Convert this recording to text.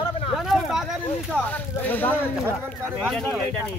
বাগানে নিয়ে।